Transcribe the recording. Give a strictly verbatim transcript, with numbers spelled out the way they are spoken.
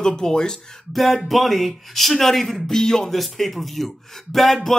The boys, Bad Bunny should not even be on this pay-per-view. Bad Bunny.